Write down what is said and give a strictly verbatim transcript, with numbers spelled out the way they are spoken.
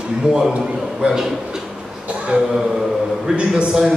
More well, uh, reading the signs.